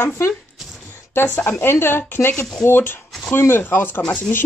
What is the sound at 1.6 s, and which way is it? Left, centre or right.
Speech, left.